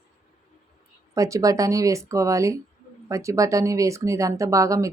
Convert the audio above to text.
పచ్చి బఠానీ వేసుకోవాలి. పచ్చి బఠానీ వేసుకుని ఇదంతా బాగా మిక్స్.